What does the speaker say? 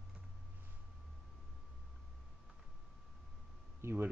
You would